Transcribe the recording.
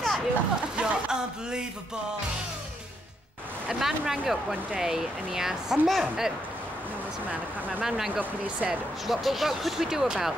You're unbelievable. A man rang up one day and he asked... A man? No, it was a man, I can't remember. A man rang up and he said, what could we do about